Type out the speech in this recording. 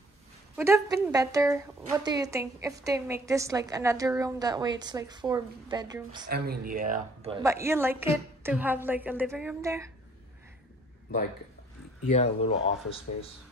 Would have been better, what do you think, if they make this like another room, that way it's like 4 bedrooms? I mean, yeah, but... But you like it to have like a living room there? Like, yeah, a little office space.